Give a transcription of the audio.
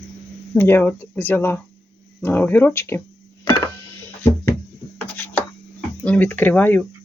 Я от взяла на огірочки, відкриваю.